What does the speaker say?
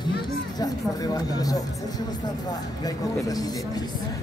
じゃあ、それでは行きましょう。最初のスタートが意外と難しいんで。